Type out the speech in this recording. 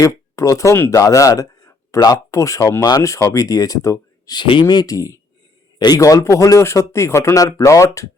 প্রথম দাদার প্রাপ্য সম্মান সবই দিয়েছে তো সেই মেয়েটি। এই গল্প হলেও সত্যি ঘটনার প্লট।